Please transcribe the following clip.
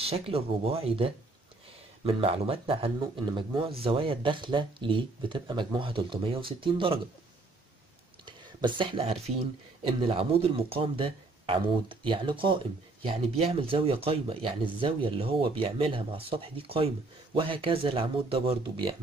الشكل الرباعي ده من معلوماتنا عنه إن مجموع الزوايا الداخلة ليه بتبقى مجموعها 360 درجة. بس إحنا عارفين إن العمود المقام ده عمود يعني قائم، يعني بيعمل زاوية قايمة، يعني الزاوية اللي هو بيعملها مع السطح دي قايمة، وهكذا العمود ده برضو بيعمل.